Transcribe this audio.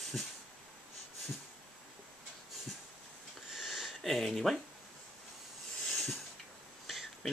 Anyway.